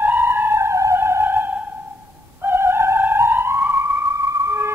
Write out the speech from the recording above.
(no speech)